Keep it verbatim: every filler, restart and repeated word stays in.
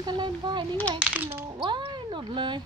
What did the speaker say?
ก็เล่นได้นี่ไงกิโลว้ายหลุดเลย